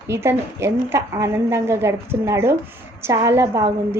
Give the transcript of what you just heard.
ఇతను ఎంత ఆనందంగా గడుపుతున్నాడో చాలా బాగుంది.